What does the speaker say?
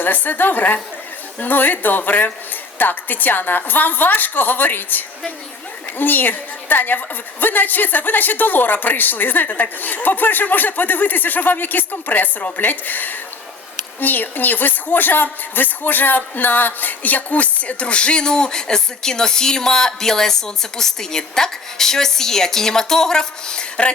Все добре? Ну і добре. Так, Тетяна, вам важко говорити? Ні. Таня, ви наче до лора прийшли. Знаєте, так, по-перше, можна подивитися, що вам якийсь компрес роблять. Ні, ви схожа на якусь дружину з кінофільма «Біле сонце пустині». Так? Щось є. Кінематограф.